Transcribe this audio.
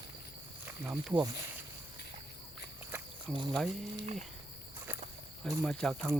น้ำท่วม กำลังไหล ไหลมาจากทาง